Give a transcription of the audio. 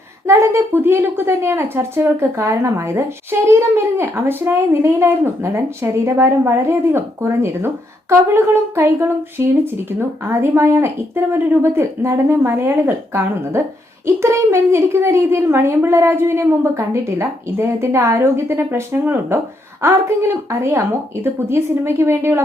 നടന്റെ പുതിയ ലുക്ക് തന്നെയാണ് ചർച്ചകൾക്ക് കാരണമായത്. ശരീരം മെലിഞ്ഞ് അവശനായ നിലയിലായിരുന്നു നടൻ. ശരീരഭാരം വളരെയധികം കുറഞ്ഞിരുന്നു. കവിളുകളും കൈകളും ക്ഷീണിച്ചിരിക്കുന്നു. ആദ്യമായാണ് ഇത്തരമൊരു രൂപത്തിൽ നടനെ മലയാളികൾ കാണുന്നത്. ഇത്രയും മെലിഞ്ഞിരിക്കുന്ന രീതിയിൽ മണിയൻപിള്ള രാജുവിനെ മുമ്പ് കണ്ടിട്ടില്ല. ഇദ്ദേഹത്തിന്റെ ആരോഗ്യത്തിന് പ്രശ്നങ്ങളുണ്ടോ? ആർക്കെങ്കിലും അറിയാമോ? ഇത് പുതിയ സിനിമയ്ക്ക് വേണ്ടിയുള്ള